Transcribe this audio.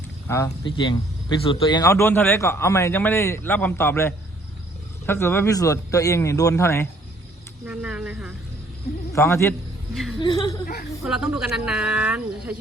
เอาพี่เก่งพิสูจน์ตัวเองเอาโดนเท่าไหร่ก็เอาใหม่ยังไม่ได้รับคำตอบเลย ถ้าเกิดว่าพิสูจน์ตัวเองนี่โดนเท่าไหร่ นานๆเลยค่ะ 2 อาทิตย์ คนเราต้องดูกันนานๆใช้